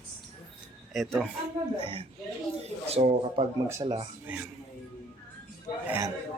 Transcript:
Ito. Ayan. So, kapag magsala, ayan. Ayan.